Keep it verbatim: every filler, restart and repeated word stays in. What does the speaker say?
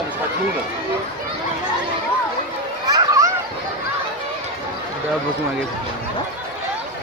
مش مجنونة. ده أبوك ما جبت.